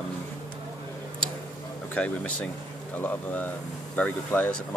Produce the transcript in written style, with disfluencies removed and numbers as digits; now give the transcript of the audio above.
Okay, we're missing a lot of very good players at the